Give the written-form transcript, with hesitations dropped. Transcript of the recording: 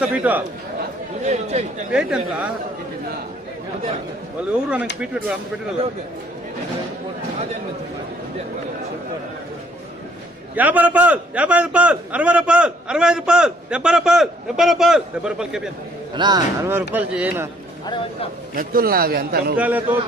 పీట పేట ఎంత వాళ్ళు ఎవరు నాకు పీట పెట్టారు, అంత పెట్టారు. 50 రూపాయలు, 50 రూపాయలు, 60 రూపాయలు, 65 రూపాయలు, 70 రూపాయలు, 70 రూపాయలు, 70 రూపాయలు కేపీఎన్. అన్నా 60 రూపాయలు చేయనా? నెత్తులు నావి అంతా. నువ్వు.